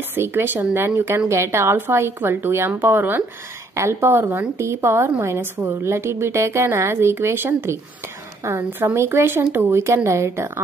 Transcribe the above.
Equation, then you can get alpha equal to m power 1 L power 1 T power minus 4. Let it be taken as equation 3. And from equation 2 we can write.